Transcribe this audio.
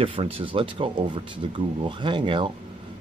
Difference is, let's go over to the Google Hangout.